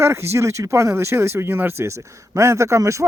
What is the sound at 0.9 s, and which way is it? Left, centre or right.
Speech, right.